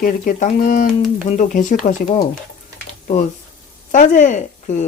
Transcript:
이렇게 닦는 분도 계실 것이고, 또 싸제 그